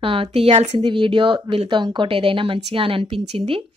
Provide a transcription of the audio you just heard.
తీయాల్సింది video వీళ్ళతో ఇంకోటి ఏదైనా మంచిగా అని అనిపించింది.